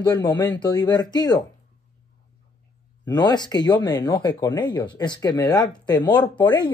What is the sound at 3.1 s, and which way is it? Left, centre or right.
Speech, centre.